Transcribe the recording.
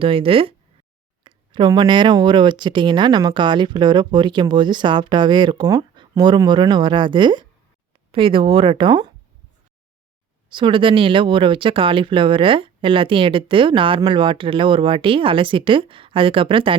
இது ரொம்ப நேரம் ஊற வச்சிட்டிங்கன்னா நம்ம காலிஃப்ளவரை பொரிக்கும் போது சாஃப்டாகவே இருக்கும், மொறு மொறுன்னு வராது. இப்போ இது ஊறட்டும். சுடுதண்ணியில் ஊற வச்ச காலிஃப்ளவரை எல்லாத்தையும் எடுத்து நார்மல் வாட்டரில் ஒரு வாட்டி அலசிட்டு அதுக்கப்புறம்.